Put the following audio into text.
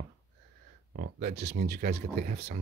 Well, that just means you guys get to have some